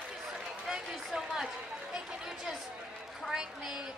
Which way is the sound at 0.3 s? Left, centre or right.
Centre.